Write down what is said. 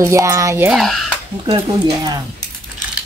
Già dễ ăn. Ok cô già.